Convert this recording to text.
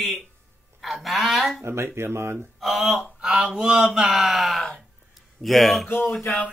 A man. It might be a man. Or a woman. Yeah. You'll go down.